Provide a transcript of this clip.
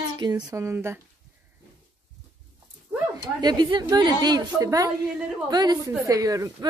Günün sonunda. Ya bizim böyle değil işte. Ben böylesini seviyorum.